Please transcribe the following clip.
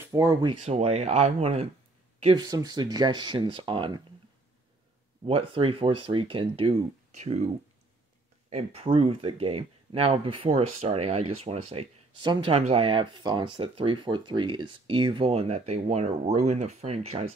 4 weeks away, I want to give some suggestions on what 343 can do to improve the game. Now, before starting, I just want to say, sometimes I have thoughts that 343 is evil and that they want to ruin the franchise.